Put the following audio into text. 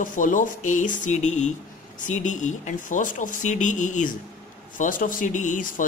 So follow of A is CDE, and first of CDE is first.